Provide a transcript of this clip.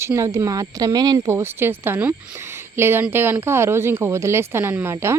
మాత్రమే నేను పోస్ట్ చేస్తాను, లేదంటే కనుక ఆ రోజు ఇంకా వదిలేస్తాను అనమాట.